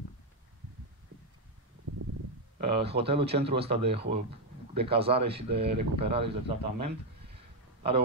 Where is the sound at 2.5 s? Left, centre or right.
Centre.